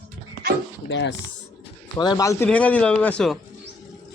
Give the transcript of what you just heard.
ব্যাস, তোমাদের বালতি ভেঙে দিল। এসো।